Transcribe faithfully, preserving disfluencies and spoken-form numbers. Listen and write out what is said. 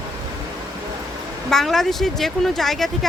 বাংলাদেশের যে কোনো জায়গা থেকে।